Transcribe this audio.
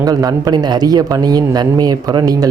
உங்கள் நண்பனின் அரிய பணியின் நன்மையை பெற நீங்கள்.